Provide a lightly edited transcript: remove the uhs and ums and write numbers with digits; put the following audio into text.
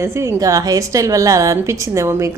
ఇంకా hair style వల్ల అలా అనిపించిందేమో మీకు.